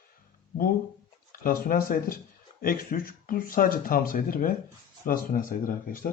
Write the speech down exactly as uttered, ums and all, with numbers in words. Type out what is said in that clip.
Bu rasyonel sayıdır. Eksi üç bu sadece tam sayıdır ve rasyonel sayıdır arkadaşlar.